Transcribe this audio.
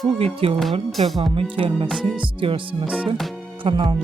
Bu videoların devamı gelmesini istiyorsanız kanalımıza.